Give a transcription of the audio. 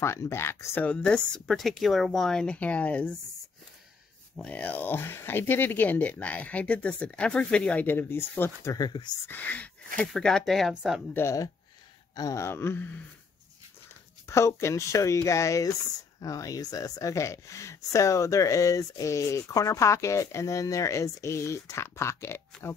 Front and back. So this particular one has, well, I did it again, didn't I? I did this in every video I did of these flip throughs. I forgot to have something to poke and show you guys. Oh, I use this. Okay, so there is a corner pocket and then there is a top pocket.